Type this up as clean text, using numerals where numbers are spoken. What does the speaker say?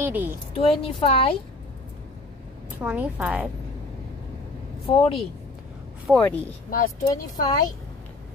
80. 25. 25. 40. 40. Más 25.